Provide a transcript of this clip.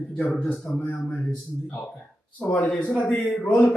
జబర్దస్త్ అమ్మాయి చేసింది. సో వాళ్ళు చేశారు. అది రోల్.